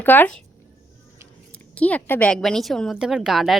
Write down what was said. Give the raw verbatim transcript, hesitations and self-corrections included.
কর। কি একটা ব্যাগ বানিয়েছে, ওর মধ্যে আবার গার্ডার।